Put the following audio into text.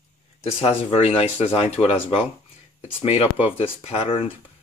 This has a very nice design to it as well. It's made up of this patterned